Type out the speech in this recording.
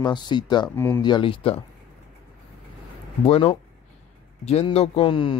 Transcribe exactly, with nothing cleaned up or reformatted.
Cita mundialista. Bueno, yendo con